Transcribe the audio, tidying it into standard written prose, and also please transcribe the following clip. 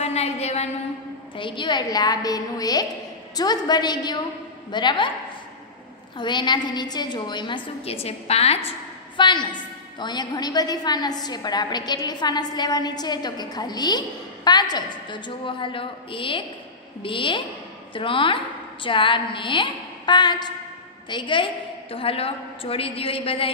બનાવી દેવાનું. થઈ ગયું, એટલે આ બેનું એક જૂથ બની ગયું, બરાબર? હવે એનાથી નીચે જુઓ, એમાં શું કહે છે? 5 ફાનસ. તો અહીંયા ઘણી બધી ફાનસ છે, પણ આપણે કેટલી ફાનસ લેવાની છે? તો કે ખાલી 5 જ. તો જુઓ, હાલો, 1, 2, 3, 4 ને 5 થઈ ગઈ. તો હાલો જોડી દો એ બધા.